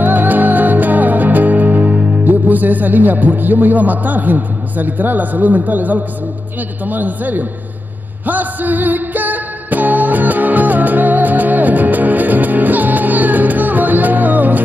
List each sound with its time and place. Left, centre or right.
0.0 s music: right
6.9 s a man's voice: right
8.3 s music: right